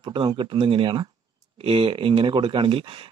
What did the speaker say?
നമുക്ക് കിട്ടുന്നത് ഇങ്ങനെയാണ്. ഇങ്ങനെ കൊടുക്കുകയാണെങ്കിൽ.